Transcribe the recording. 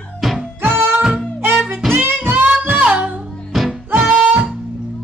Gone, everything I love, love.